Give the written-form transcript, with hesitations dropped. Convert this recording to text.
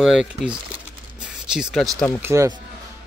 I wciskać tam krew.